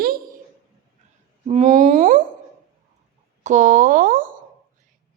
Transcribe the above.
மு கோ.